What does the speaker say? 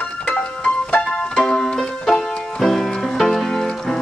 (no speech)